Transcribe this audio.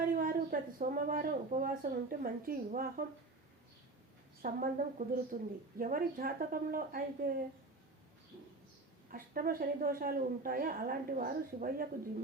వారు ప్రతి సోమవారం ఉపవాసం ఉంటే మంచి వివాహం సంబంధం కుదురుతుంది. ఎవరి జాతకంలో అయితే అష్టమ శని దోషాలు ఉంటాయో అలాంటి వారు శివయ్యకు.